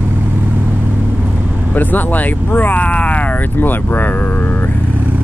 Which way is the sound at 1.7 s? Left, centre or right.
Left.